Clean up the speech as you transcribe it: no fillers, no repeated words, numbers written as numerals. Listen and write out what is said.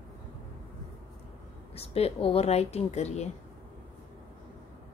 उस पर over writing करिए।